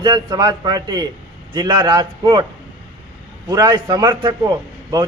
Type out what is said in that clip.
Bahujan Samaj party જિલ્લા રાજકોટ પૂરાય સમર્થકો.